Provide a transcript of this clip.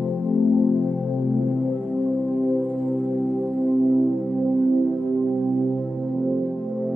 (no speech)